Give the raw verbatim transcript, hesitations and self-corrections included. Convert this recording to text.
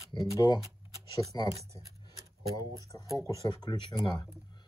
До шестнадцати. Ловушка фокуса включена.